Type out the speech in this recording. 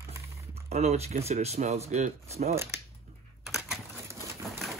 I don't know what you consider smells good. Smell it.